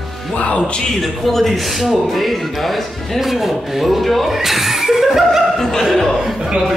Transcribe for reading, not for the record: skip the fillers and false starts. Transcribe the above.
Wow, gee, the quality is so amazing, guys. Anybody want a blowjob?